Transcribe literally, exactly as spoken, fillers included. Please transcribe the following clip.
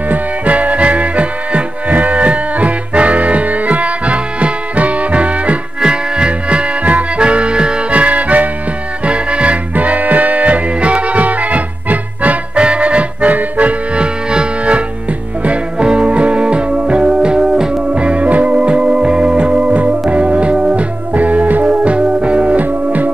(no speech)